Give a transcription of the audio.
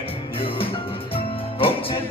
อยู่ คงจะ